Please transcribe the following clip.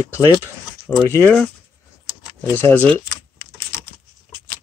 Clip over here. This has a